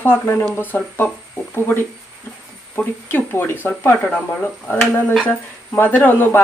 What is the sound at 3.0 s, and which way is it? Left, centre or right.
Speech, left.